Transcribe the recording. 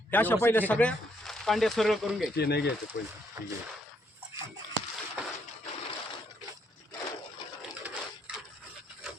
ह्या अशा पहिल्या सगळ्या कांड्या सरळ करून घ्यायच्या. ते नाही घ्यायचं पहिले, ठीक आहे.